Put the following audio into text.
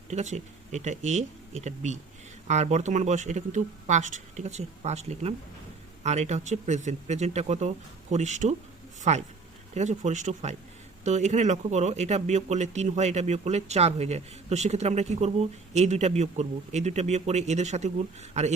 ঠিক আছে? এটা এ, এটা বি। আর বর্তমান বয়স, এটা কিন্তু পাস্ট, ঠিক আছে? পাস্ট লিখলাম। আর এটা হচ্ছে প্রেজেন্ট। প্রেজেন্টটা কত? 4:5, ঠিক আছে? 4:5। তো এখানে লক্ষ্য করো, এটা বিয়োগ করলে 3 হয়, এটা বিয়োগ করলে 4 হয়ে যায়। তো সেক্ষেত্রে আমরা কি করব? এই দুইটা বিয়োগ করব। এই দুইটা বিয়োগ করে এদের সাথে গুণ আর।